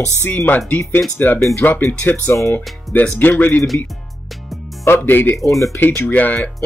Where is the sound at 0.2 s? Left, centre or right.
Left.